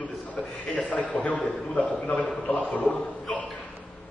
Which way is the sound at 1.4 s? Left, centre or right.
Centre.